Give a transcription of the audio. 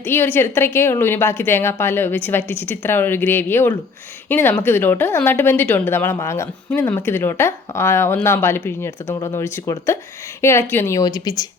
ഈ ഒരു ഇത്രയ്ക്കേ ഉള്ളൂ. ഇനി ബാക്കി തേങ്ങാപ്പാൽ വെച്ച് വറ്റിച്ചിട്ട് ഇത്ര ഒരു ഗ്രേവിയേ ഉള്ളൂ. ഇനി നമുക്കിതിലോട്ട് നന്നായിട്ട് വെന്തിട്ടുണ്ട് നമ്മളെ മാങ്ങ. ഇനി നമുക്കിതിലോട്ട് ഒന്നാം പാൽ പിഴിഞ്ഞെടുത്തതും കൂടെ ഒന്ന് ഒഴിച്ച് കൊടുത്ത് ഇളക്കി ഒന്ന് യോജിപ്പിച്ച്.